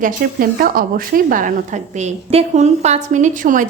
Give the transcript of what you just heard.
গ্যাসের ফ্লেমটা অবশ্যই বাড়ানো থাকবে। দেখুন 5 মিনিট সময়।